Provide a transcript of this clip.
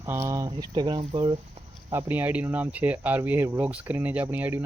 Instagram પર આપણી આઈડીનું નામ છે આરવી વ્લોગ્સ કરીને જ આપણી આઈડીનું.